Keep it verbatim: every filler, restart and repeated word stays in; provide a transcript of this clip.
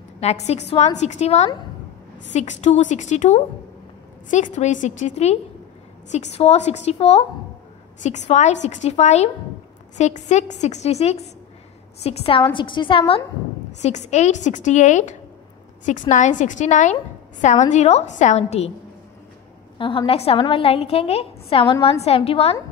Next six one sixty one, six two sixty two, six three sixty three, six four sixty four, six five sixty five, six six sixty six, six seven sixty seven, six eight sixty eight, six nine sixty nine, seven zero seventy. अब हम next seven वाली line लिखेंगे। Seven one seventy one.